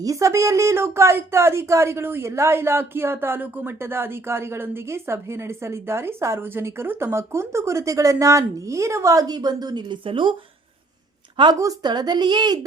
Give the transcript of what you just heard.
ಈ ಸಭೆಯಲ್ಲಿ ಲೋಕಾಯುಕ್ತ ಅಧಿಕಾರಿಗಳು ಎಲ್ಲಾ ಇಲಾಖೆಯ ತಾಲೂಕು ಮಟ್ಟದ ಅಧಿಕಾರಿಗಳೊಂದಿಗೆ ಸಭೆ ನಡೆಸಲಿದ್ದಾರೆ. ಸಾರ್ವಜನಿಕರು ತಮ್ಮ ಕುಂದುಕೊರತೆಗಳನ್ನು ನೇರವಾಗಿ ಬಂದು ನಿಲ್ಲಿಸಲು ಹಾಗೂ ಸ್ಥಳದಲ್ಲಿಯೇ ಇದ್ದ.